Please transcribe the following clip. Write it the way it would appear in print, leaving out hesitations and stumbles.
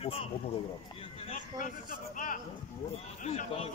По-свободно да играят.